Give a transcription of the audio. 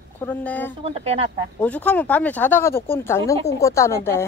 그렇네. 수건도 빼놨다. 오죽하면 밤에 자다가도 꿈 장롱 꿈 꿨다는데.